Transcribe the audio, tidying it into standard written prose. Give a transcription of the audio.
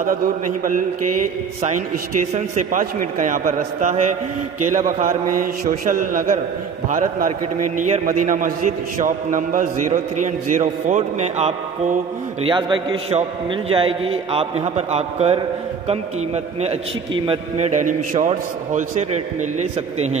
ज़्यादा दूर नहीं बल्कि साइन स्टेशन से 5 मिनट का यहाँ पर रास्ता है। केला बखार में सोशल नगर भारत मार्केट में नियर मदीना मस्जिद shop number 03 and 04 में आपको रियाज भाई की शॉप मिल जाएगी। आप यहाँ पर आकर कम कीमत में अच्छी कीमत में denim shorts wholesale rate में ले सकते हैं।